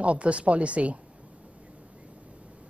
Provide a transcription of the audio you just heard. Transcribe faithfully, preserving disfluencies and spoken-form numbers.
Of this policy.